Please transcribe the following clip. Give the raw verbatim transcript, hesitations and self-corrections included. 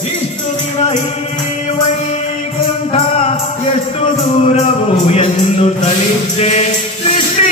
ಇಷ್ಟು ದಿನ ಈ ವೈಕುಂಠ ಎಷ್ಟು ದೂರವು ಎನ್ನುತ್ತಲಿದ್ದೆ. ಸೃಷ್ಟಿ.